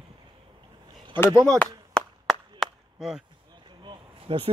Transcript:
Allez, bon match. Ouais. Merci.